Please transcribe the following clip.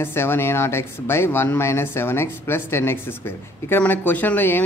7 a naught x by 1 minus 7x plus 10x square. ఇక్కడ మన క్వశ్చన్లో ఏమి